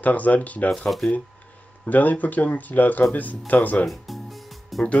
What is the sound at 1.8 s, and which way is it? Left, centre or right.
Speech, left.